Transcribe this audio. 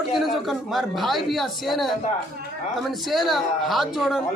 दिनो जो कन मार भाई भिया सेन, तमन सेन हात जोड़न।